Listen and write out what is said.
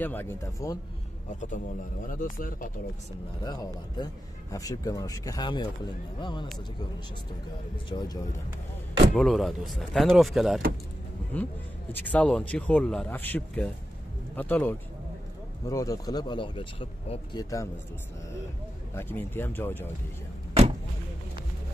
Magnitofon, orqa tomonlari mana do'stlar, потолок qismlari holati, обшивка mavshivka hamma yoq qilingan va mana sizga ko'rinishi, стойка larimiz joy joyidan bo'laveradi do'stlar. Тонировка lar, ichki salon, чехол lar, обшивка, потолок, murojaat qilib, aloqaga chiqib olib ketamiz do'stlar. Dokumenti ham joy joyida ekan.